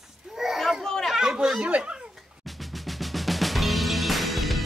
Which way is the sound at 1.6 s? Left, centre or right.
Right.